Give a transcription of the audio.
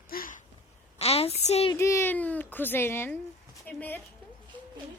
En sevdiğin kuzenin? Emir.